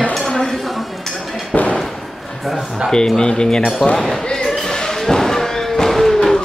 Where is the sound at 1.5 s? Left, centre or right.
Left.